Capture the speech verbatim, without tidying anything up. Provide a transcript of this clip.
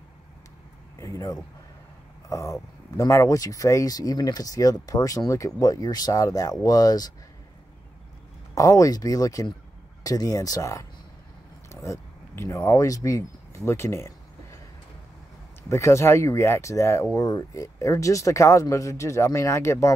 You know, uh, no matter what you face, even if it's the other person, look at what your side of that was. Always be looking to the inside. Uh, you know, always be looking in. Because how you react to that, or, or just the cosmos, or just, I mean, I get bombarded.